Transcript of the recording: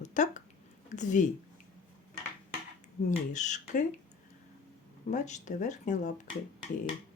Так, дві ніжки, бачите, верхні лапки і.